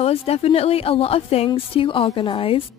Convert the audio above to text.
There was definitely a lot of things to organise.